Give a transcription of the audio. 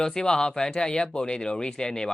ဆေးဗာဟာဗန်ထက်အရပ်ပိုနေတယ်လို့ reach လဲနေပါ။